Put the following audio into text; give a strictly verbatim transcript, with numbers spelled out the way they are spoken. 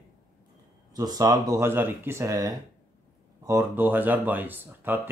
जो साल दो हज़ार इक्कीस है और दो हज़ार बाईस अर्थात।